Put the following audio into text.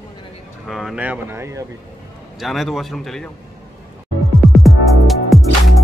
हाँ नया बना है ये अभी। जाना है तो वॉशरूम चले जाओ।